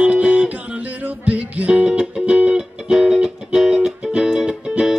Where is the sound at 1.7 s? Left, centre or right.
Centre.